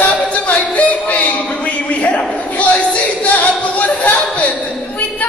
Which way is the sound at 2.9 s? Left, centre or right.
Left.